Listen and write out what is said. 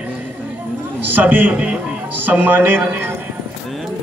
सभी सम्मानित।